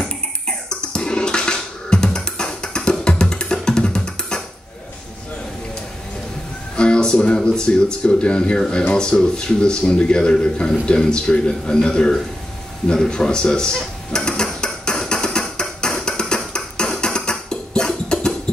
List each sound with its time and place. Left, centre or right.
0.0 s music: centre
6.8 s speech: centre
13.0 s dishes: centre